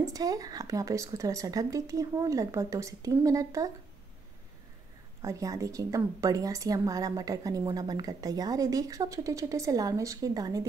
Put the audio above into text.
है। अब यहाँ पे इसको थोड़ा सा ढक देती हूँ लगभग 2 से 3 मिनट तक। और यहाँ देखिए एकदम बढ़िया सी हमारा मटर का निमोना बनकर तैयार है। देख रहे हो आप छोटे छोटे से लाल मिर्च के दाने।